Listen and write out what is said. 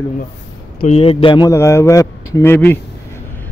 लूँगा। तो ये एक डेमो लगाया हुआ है, मे बी।